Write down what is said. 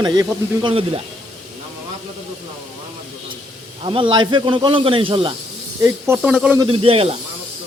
না, এই প্রথম তুমি কলঙ্ক দিলা। আমার লাইফে কোনো কলঙ্ক নেই ইনশাল্লাহ। এই প্রথমটা কলঙ্ক তুমি দিয়ে গেলা।